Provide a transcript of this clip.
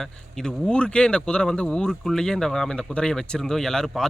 இது ஊருக்கே இந்த குதிரை வந்து ஊருக்குள்ளேயே இந்த குதிரையை வச்சிருந்தோம் எல்லாரும்.